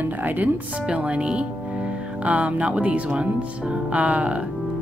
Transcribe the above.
And I didn't spill any, not with these ones.